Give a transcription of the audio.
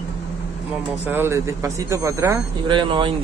Vamos a darle despacito para atrás y Brian nos va a